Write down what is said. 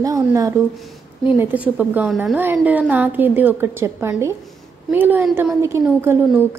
ఎలా ఉన్నారు? నేనైతే సూపర్గా ఉన్నాను. అండ్ నాకు ఇది ఒకటి చెప్పండి, మీలో ఎంతమందికి నూకలు నూక